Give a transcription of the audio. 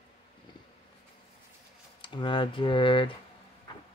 Rudyard.